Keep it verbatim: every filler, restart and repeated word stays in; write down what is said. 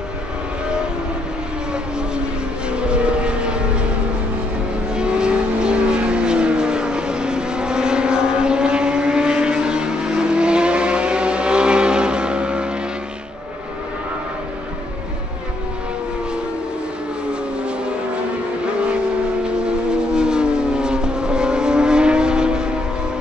(no speech)